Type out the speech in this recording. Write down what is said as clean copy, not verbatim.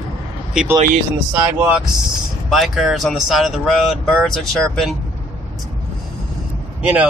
People are using the sidewalks, bikers on the side of the road, birds are chirping. You know,